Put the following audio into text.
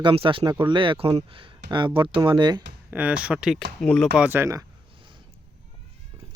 আগাম চাষ না করলে এখন বর্তমানে সঠিক মূল্য পাওয়া যায় না।